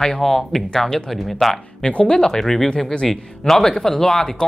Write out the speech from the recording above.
Hay ho đỉnh cao nhất thời điểm hiện tại. Mình không biết là phải review thêm cái gì. Nói về cái phần loa thì.